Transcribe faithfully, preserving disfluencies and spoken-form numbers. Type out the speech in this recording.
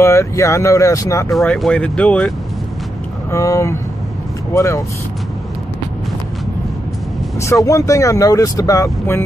But yeah, I know that's not the right way to do it. Um, what else? So one thing I noticed about when